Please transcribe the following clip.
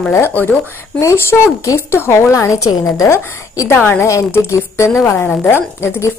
നമ്മൾ ഒരു മീഷോ ഗിഫ്റ്റ് ഹോളാണ് ചെയ്യുന്നത്. ഇതാണ് എന്റെ ഗിഫ്റ്റ് എന്ന് പറയണത്. ഇത് ഗിഫ്റ്റ്.